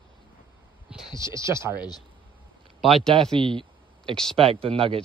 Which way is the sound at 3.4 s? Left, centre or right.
Centre.